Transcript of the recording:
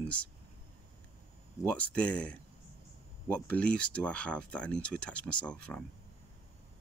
What's there? What beliefs do I have that I need to attach myself from?